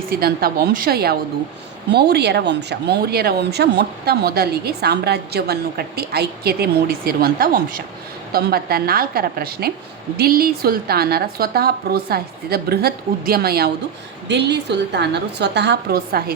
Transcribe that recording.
ಮೂಡಿಸಿದಂಥ ವಂಶ ಯಾವುದು? ಮೌರ್ಯರ ವಂಶ. ಮೌರ್ಯರ ವಂಶ ಮೊಟ್ಟ ಮೊದಲಿಗೆ ಸಾಮ್ರಾಜ್ಯವನ್ನು ಕಟ್ಟಿ ಐಕ್ಯತೆ ಮೂಡಿಸಿರುವಂಥ ವಂಶ. 94ರ ಪ್ರಶ್ನೆ, ದಿಲ್ಲಿ ಸುಲ್ತಾನರ ಸ್ವತಃ ಪ್ರೋತ್ಸಾಹಿಸಿದ ಬೃಹತ್ ಉದ್ಯಮ ಯಾವುದು? ದಿಲ್ಲಿ ಸುಲ್ತಾನರು ಸ್ವತಃ ಪ್ರೋತ್ಸಾಹಿಸಿದ.